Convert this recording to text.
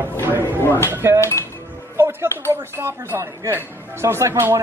Okay. Oh, it's got the rubber stoppers on it. Good. So it's like my one.